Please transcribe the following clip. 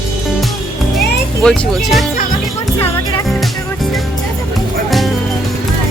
বলছি বলছি। আমাকে করছে, আমাকে রাখছে, তোকে করছে।